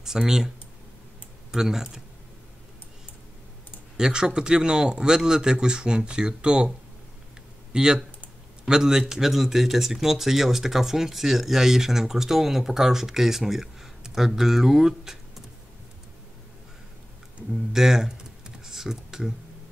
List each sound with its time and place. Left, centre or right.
0.0 s speech: centre
1.5 s speech: centre
3.9 s speech: centre
7.7 s speech: centre
17.7 s computer keyboard: centre